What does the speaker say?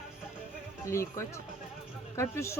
Лікоть. Капюшон.